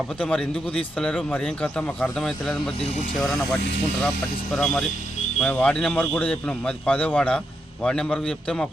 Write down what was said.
కాకపోతే మరి ఎందుకు తీస్తలేరు, మరి ఏం కథ మాకు అర్థమవుతలేదు. మరి దీని గురించి ఎవరైనా పట్టించుకుంటారా పట్టించుకోరా? మరి వార్డు నెంబర్ కూడా చెప్పినాం, మాది 10వ వార్డు నెంబర్కి చెప్తే మా.